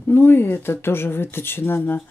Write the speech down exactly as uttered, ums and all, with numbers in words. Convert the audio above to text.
Ну и это тоже выточено на.